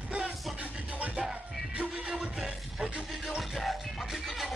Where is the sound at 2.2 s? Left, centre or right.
Centre.